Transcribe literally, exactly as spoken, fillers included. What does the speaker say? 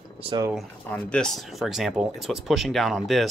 So on this, for example, it's what's pushing down on this.